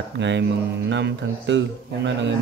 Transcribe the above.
Ngày mùng 5 tháng 4, hôm nay là ngày.